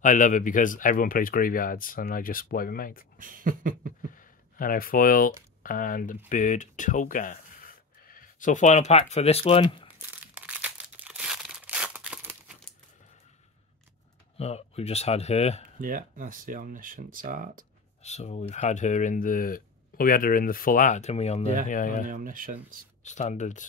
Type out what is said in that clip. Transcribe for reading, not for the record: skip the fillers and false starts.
I love it because everyone plays graveyards and I just wipe them out. And I foil and bird token. So final pack for this one. Oh, we've just had her. Yeah, that's the Omniscience art. So we've had her in the... Well, we had her in the full art, didn't we? On the yeah, on the Omniscience. Standard.